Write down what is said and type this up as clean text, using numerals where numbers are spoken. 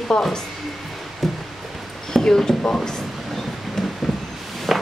Box, huge box.